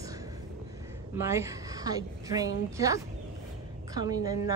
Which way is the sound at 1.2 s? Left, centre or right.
Centre.